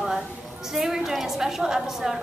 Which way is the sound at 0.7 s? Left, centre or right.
Centre.